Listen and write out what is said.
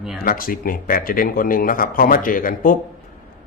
แม่น หลัก 10 นี่ 8 จะเด่นกว่า 1 นะครับ พอมาเจอกันปุ๊บ